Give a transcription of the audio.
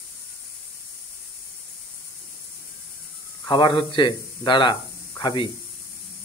খাবার হচ্ছে, দাঁড়া খাবি।